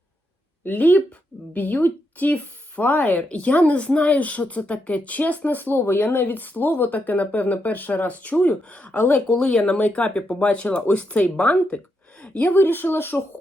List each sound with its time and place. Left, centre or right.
0.6 s speech: left